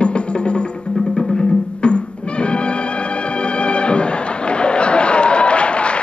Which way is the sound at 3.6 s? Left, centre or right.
Left.